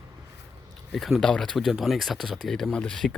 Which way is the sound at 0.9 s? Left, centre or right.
Centre.